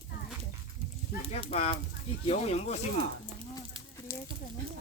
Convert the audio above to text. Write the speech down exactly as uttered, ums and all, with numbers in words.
แก้ปากอีเขียวอย่างบ่ซิม